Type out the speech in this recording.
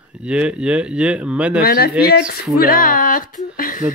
Yeah. Manaphy X Full Art. Art.